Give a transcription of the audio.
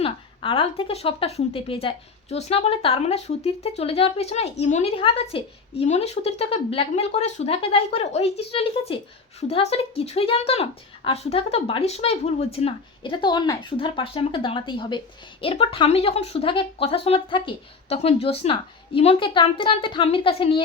আড়াল থেকে সবটা শুনতে পেয়ে যায়। জ্যোৎস্না বলে, তার মানে সুতীর্থে চলে যাওয়ার পেছনে ইমনির হাত আছে। ইমনি সুতীর্থকে ব্ল্যাকমেল করে সুধাকে দায়ী করে ওই চিঠিটা লিখেছে। সুধা আসলে কিছুই জানতো না, আর সুধাকে তো বাড়ির সবাই ভুল বলছে না, এটা তো অন্যায়, সুধার পাশে আমাকে দাঁড়াতেই হবে। এরপর ঠাম্মি যখন সুধাকে কথা শোনাতে থাকে তখন জ্যোৎস্না ইমনকে টানতে টানতে ঠাম্মির কাছে নিয়ে।